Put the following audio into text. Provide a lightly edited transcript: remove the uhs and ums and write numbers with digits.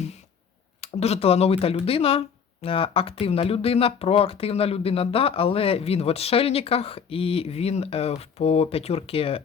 Дуже талановита людина, активна людина, проактивна людина, да, але він в отшельниках і він по п'ятірки.